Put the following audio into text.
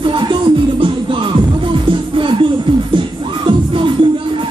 So I don't need a bodyguard. I won't just wear bulletproof vests. Don't smoke Buddha.